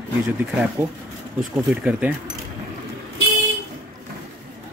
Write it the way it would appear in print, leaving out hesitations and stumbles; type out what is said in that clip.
ये जो दिख रहा है आपको, उसको फिट करते हैं।